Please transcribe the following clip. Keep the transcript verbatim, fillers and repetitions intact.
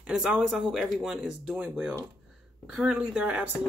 And as always, I hope everyone is doing well. Currently, there are absolutely